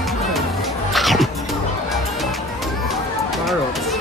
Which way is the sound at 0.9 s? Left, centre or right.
Centre.